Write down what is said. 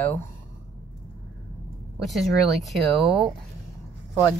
Which is really cute. For